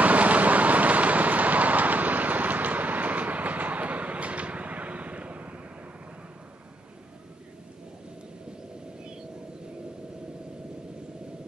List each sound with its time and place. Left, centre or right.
0.0 s vehicle: right